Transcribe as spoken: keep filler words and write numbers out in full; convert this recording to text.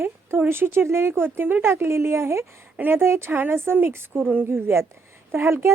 थोडीशी चिरलेली कोथिंबीर टाकलेली आहे आणि आता हे छान असं मिक्स करून घेऊयात. तर हलक्या.